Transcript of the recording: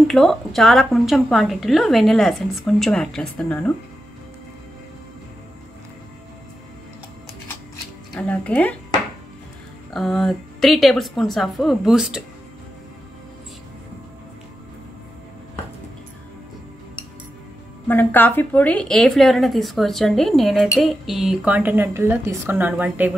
దీంట్లో చాలా కొంచెం క్వాంటిటీలో వెనిలా ఎసెన్స్ కొంచెం యాడ్ చేస్తున్నాను. అలాగే 3 tablespoons of Boost. మనం కాఫీ పొడి ఏ ఫ్లేవర్ అయినా తీసుకోవచ్చండి. నేనైతే ఈ కాంటినెంటల్లో తీసుకున్నాను 1 టేబుల్.